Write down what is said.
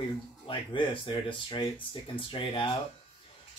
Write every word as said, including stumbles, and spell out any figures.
Like this, they're just straight, sticking straight out.